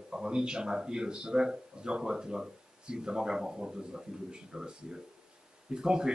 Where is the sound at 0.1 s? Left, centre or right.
Centre.